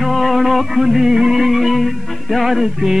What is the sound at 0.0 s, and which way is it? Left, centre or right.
Music, centre.